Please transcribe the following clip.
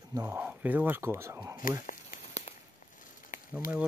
No, vedo qualcosa comunque. Non me lo